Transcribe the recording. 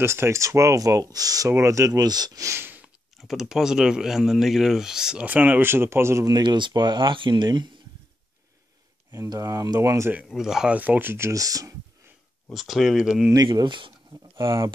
This takes 12 volts. So what I did was I put the positive and the negatives. I found out which are the positive and negatives by arcing them. And the ones that with the highest voltages was clearly the negative.